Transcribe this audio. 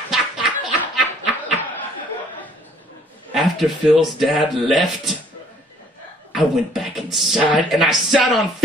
After Phil's dad left, I went back inside and I sat on